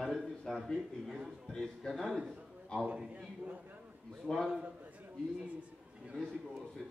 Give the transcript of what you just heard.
El mensaje en esos tres canales: auditivo, visual y kinésico.